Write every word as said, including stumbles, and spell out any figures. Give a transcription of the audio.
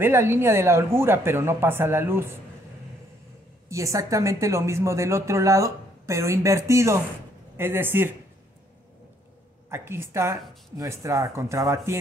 Ve la línea de la holgura, pero no pasa la luz. Y exactamente lo mismo del otro lado, pero invertido. Es decir, aquí está nuestra contrabatiente.